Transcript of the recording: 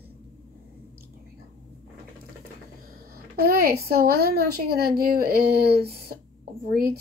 Alright, so what I'm actually going to do is read